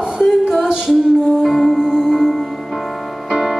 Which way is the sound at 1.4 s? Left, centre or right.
Centre.